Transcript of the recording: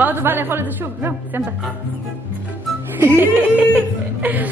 עוד בא לאכול את זה שוב, זהו, סיימת.